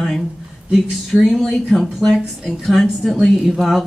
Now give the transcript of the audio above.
The extremely complex and constantly evolving.